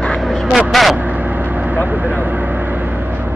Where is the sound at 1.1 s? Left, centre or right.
Right.